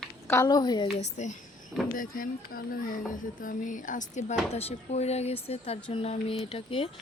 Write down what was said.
কালো হয়ে গেছে, দেখেন কালো হয়ে গেছে। তো আমি আজকে বাতাসে পড়ে গেছে, তার জন্য আমি এটাকে।